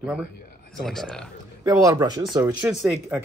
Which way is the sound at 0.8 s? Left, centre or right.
Centre.